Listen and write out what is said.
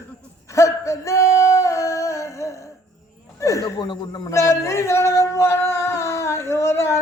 பெண்ணே. எந்த பொண்ணு குடும்பம்? நான் வீடு போனா. ஒரு.